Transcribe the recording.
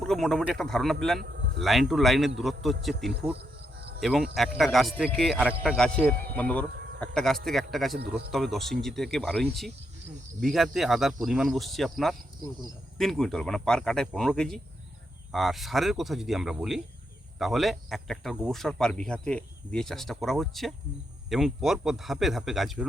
মোটামুটি একটা ধারণা পেলেন, লাইন টু লাইনের দূরত্ব হচ্ছে 3 ফুট এবং একটা গাছ থেকে আরেকটা গাছের, বন্ধ করো, একটা গাছ থেকে একটা গাছের দূরত্ব হবে 10 ইঞ্চি থেকে 12 ইঞ্চি। বিঘাতে আদার পরিমাণ বসছে আপনার 3 কুইন্টাল, মানে পার কাটায় 15 কেজি। আর সারের কথা যদি আমরা বলি, তাহলে একটা একটা গোবর সার পার বিঘাতে দিয়ে চাষটা করা হচ্ছে এবং পরপর ধাপে ধাপে গাছ বেরোনো।